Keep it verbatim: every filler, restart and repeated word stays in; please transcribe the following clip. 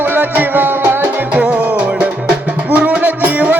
जीवावानी गोड, गुरुन जीवन.